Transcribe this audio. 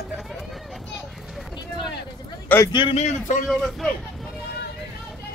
Hey, get him in, Antonio. Let's go.